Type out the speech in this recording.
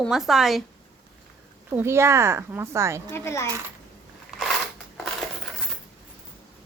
งมาใส่ ถุงที่ย่ามาใส่ ไม่เป็นไร